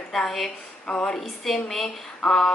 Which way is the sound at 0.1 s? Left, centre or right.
Centre.